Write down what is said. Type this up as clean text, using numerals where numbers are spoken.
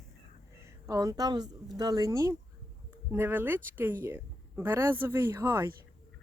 А он там вдалині невеличкий березовий гай.